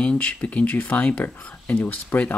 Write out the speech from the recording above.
Purkinje fiber, and it will spread out.